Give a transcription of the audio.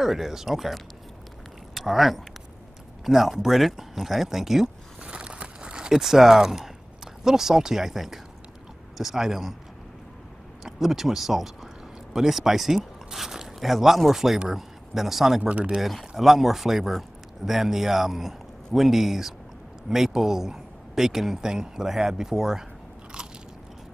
There it is. Okay. All right. Now, breaded. Okay, thank you. It's a little salty, I think. This item, a little bit too much salt, but it's spicy. It has a lot more flavor than the Sonic Burger did, a lot more flavor than the Wendy's maple bacon thing that I had before.